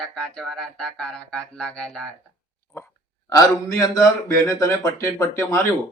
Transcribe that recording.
કાચવાળા હતા, કાળા કાચ લગાવેલા હતા. આ રૂમની અંદર બેને તને પટ્ટે ને પટ્ટે માર્યો.